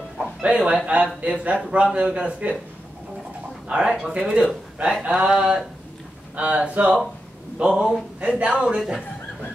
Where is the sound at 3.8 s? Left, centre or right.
Centre.